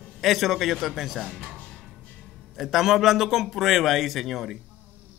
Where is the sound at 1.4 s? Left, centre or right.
Centre.